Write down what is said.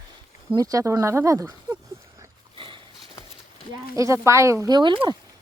मिरच्या तोडणार हा दादू. याच्यात पाय हे होईल बरं.